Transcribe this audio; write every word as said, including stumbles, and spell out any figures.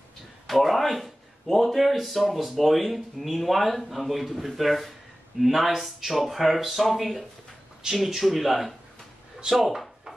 Alright, water is almost boiling. Meanwhile, I'm going to prepare nice chopped herbs, something chimichurri like. So,